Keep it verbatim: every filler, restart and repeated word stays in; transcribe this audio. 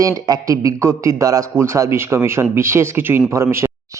একটি বিজ্ঞপ্তির দ্বারা school service commission বিশেষ কিছু ইনফরমেশন।